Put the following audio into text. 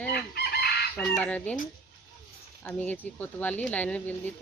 সোমবারের দিন আমি গেছি কোতোয়ালি লাইনের বিল দিতে।